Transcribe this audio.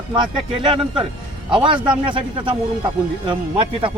आत्महत्या केल्यानंतर आवाज दाबण्यासाठी त्याचा मुरुम टाकून माती टाकून.